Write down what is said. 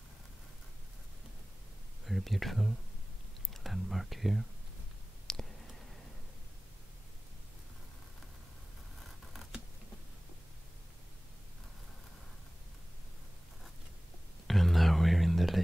Very beautiful landmark here. And now we're in the lake.